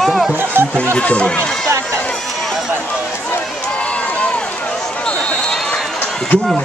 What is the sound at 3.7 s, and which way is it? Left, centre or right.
Run, left.